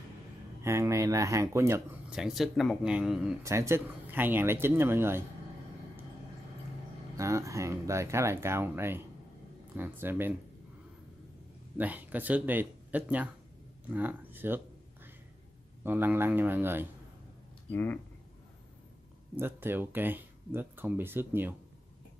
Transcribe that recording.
Hàng này là hàng của Nhật, sản xuất năm 2009 nha mọi người. Đó, hàng đời khá là cao đây. Hàng bên đây có xước đây ít nhá. Đó, xước còn lăn lăn nha mọi người. Ừ. Đất thì ok, đất không bị xước nhiều.